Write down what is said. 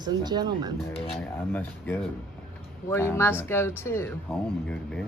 And gentlemen. No, I must go. Where you must go to? Home and go to bed.